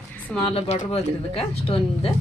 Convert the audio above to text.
Small border ಬರ್ತೈತ್ರಿ ಇದಕ್ಕೆ stone.